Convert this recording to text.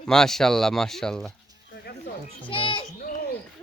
মাশাল্লাহ মাশাল্লাহ।